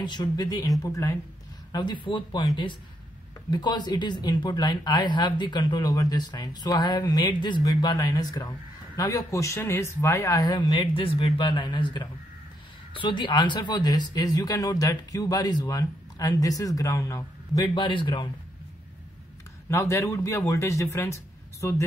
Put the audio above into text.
Should be the input line. Now the fourth point is, because it is input line, I have the control over this line. So I have made this bit bar line as ground. Now your question is why I have made this bit bar line as ground. So the answer for this is, you can note that Q bar is 1 and this is ground now. Bit bar is ground. Now there would be a voltage difference. So this